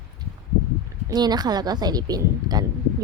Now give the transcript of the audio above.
นี่นะคะ แล้วก็ใส่ริบบิ้นกัน